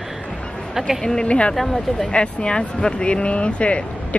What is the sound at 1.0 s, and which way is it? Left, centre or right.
Speech, centre.